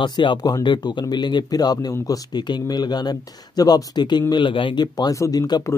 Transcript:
से आपको 100 टोकन मिलेंगे। फिर आपने उनको स्टेकिंग में लगाना है। जब आप स्टेकिंग में लगाएंगे 500 दिन का।